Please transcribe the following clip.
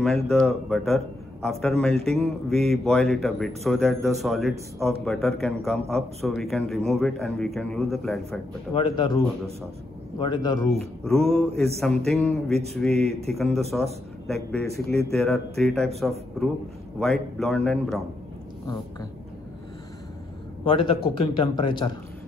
Melt the butter. After melting, we boil it a bit so that the solids of butter can come up, so we can remove it and we can use the clarified butter. What is the roux? For the sauce. What is the roux? Roux is something which we thicken the sauce. Like basically there are three types of roux: white, blonde and brown. Okay. What is the cooking temperature?